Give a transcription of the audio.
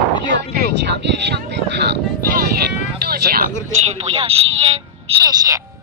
不要在桥面上奔跑，跳跃、跺脚，请不要吸烟，谢谢。